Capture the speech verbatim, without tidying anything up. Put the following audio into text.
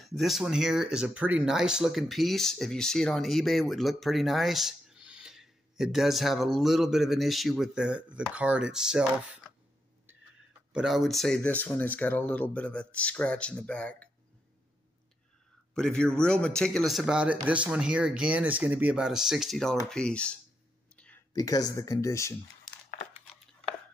This one here is a pretty nice looking piece. If you see it on eBay, it would look pretty nice. It does have a little bit of an issue with the, the card itself, but I would say this one has got a little bit of a scratch in the back. But if you're real meticulous about it, this one here again is gonna be about a sixty dollar piece because of the condition.